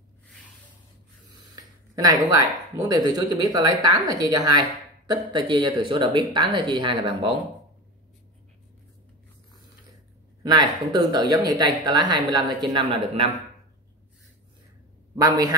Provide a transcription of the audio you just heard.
Cái này cũng vậy, muốn tìm thừa số chưa biết ta lấy 8 ta chia cho 2, tích ta chia cho thừa số đã biết, 8 ta chia cho 2 là bằng 4. Này cũng tương tự giống như trên, ta lấy 25 ta chia 5 là được 5. 32.